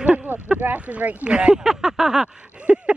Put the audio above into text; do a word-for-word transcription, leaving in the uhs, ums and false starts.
Look, the grass is right here.